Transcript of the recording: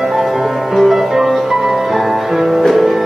(no speech)